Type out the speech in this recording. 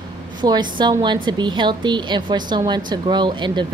For someone to be healthy and for someone to grow and develop.